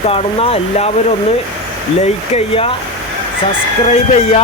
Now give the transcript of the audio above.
കാണുന്ന എല്ലാവരും ഒന്ന് ലൈക്ക് ചെയ്യുക, സബ്സ്ക്രൈബ് ചെയ്യുക.